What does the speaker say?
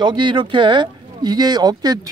여기 이렇게 이게 어깨.